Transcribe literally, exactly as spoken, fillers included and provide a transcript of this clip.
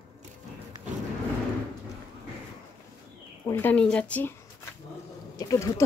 ওলটা নিয়ে যাচ্ছি, একটু ধুতে।